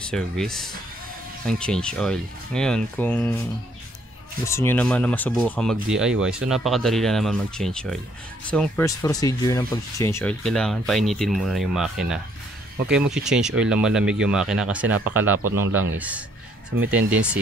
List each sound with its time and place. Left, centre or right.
0.0 s speech: centre
4.5 s speech: centre
15.7 s a man's voice: right
16.9 s speech: centre